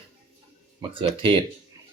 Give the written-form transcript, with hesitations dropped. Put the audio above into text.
มะเขือเทศ